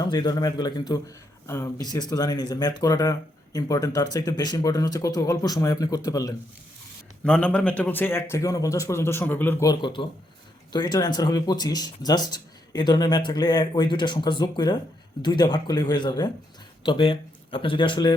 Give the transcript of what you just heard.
যে এই ধরনের ম্যাথগুলো কিন্তু বিসিএস তো জানেনই যে ম্যাথ করাটা ইম্পর্টেন্ট, তার চাইতে বেশি ইম্পর্টেন্ট হচ্ছে কত অল্প সময় আপনি করতে পারলেন। 9 নম্বর ম্যাথটা বলছে 1 থেকে 49 পর্যন্ত সংখ্যাগুলোর গড় কত। তো এটার অ্যান্সার হবে 25। জাস্ট এই ধরনের ম্যাথ থাকলে ওই দুইটা সংখ্যা যোগ করে 2 দিয়ে ভাগ করলেই হয়ে যাবে। তবে আপনি যদি আসলে